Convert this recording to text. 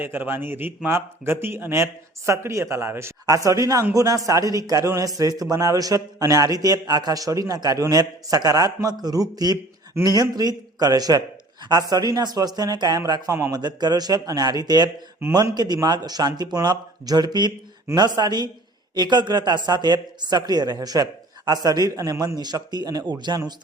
કરવાની રીતમાં ગતિ અને સક્રિયતા લાવે છે. આ શરીરના અંગોના શારીરિક કાર્યોને શ્રેષ્ઠ બનાવે છે અને આ રીતે આખા શરીરના કાર્યોને સકારાત્મક રૂપથી નિયંત્રિત કરે છે. આ શરીરના સ્વાસ્થ્યને કાયમ રાખવામાં મદદ કરે છે અને આ રીતે મન કે દિમાગ શાંતિપૂર્ણ, ઝડપી, ન સારી એકાગ્રતા સાથે સક્રિય રહે છે. આ શરીર અને મનની શક્તિ અને ઉર્જાનું.